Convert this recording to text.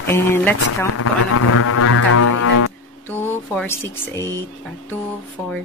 And let's count kung ano to. Magkano ilan? 2, 4, 6, 8, 2, 4,